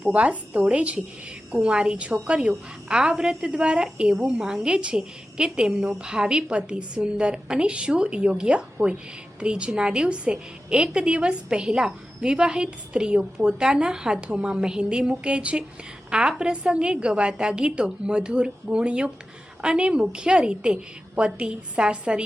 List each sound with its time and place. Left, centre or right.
0.1 s a woman's voice: right